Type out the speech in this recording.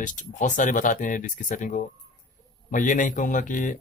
बहुत सारे बताते हैं डिस्क की सेटिंग को। मैं ये नहीं कहूँगा कि।